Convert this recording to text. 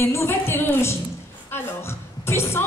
Nouvelles technologies. Alors, puissant.